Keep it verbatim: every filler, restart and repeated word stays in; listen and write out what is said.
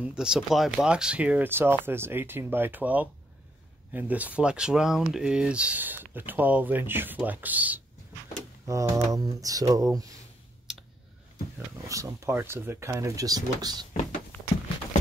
The supply box here itself is eighteen by twelve, and this flex round is a twelve inch flex. Um, so I don't know, some parts of it kind of just looks